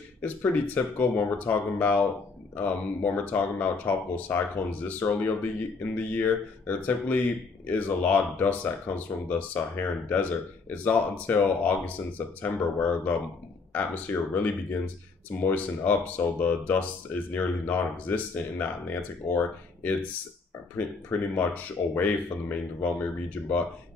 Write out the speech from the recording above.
It's pretty typical when we're talking about tropical cyclones this early in the year. There typically is a lot of dust that comes from the Saharan desert. It's not until August and September where the atmosphere really begins to moisten up, so the dust is nearly non-existent in the Atlantic, or it's pretty much away from the main development region. But